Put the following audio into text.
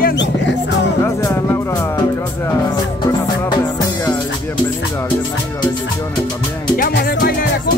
Gracias, Laura, gracias. Buenas tardes, amiga, y bienvenida, bienvenida, bendiciones también. Ya vamos a hacer baile de la cumbia.